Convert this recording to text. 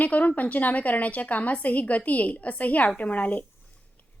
जेणेकरून पंचनामे करण्याच्या कामासही गती येईल, असंही आवटे म्हणाले.